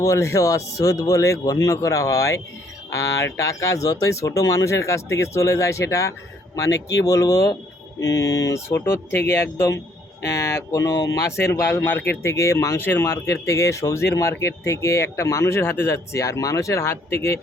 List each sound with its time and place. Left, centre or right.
0.0 s speech: left
11.3 s speech: left